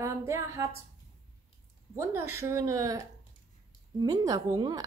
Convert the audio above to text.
Der hat wunderschöne Minderungen.